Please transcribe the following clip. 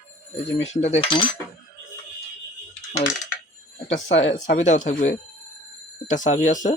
এই যে মেশিনটা দেখুন, একটা চাবি দেওয়া থাকবে, একটা চাবি আছে।